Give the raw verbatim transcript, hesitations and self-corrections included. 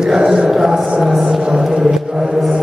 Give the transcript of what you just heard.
Because your pastor.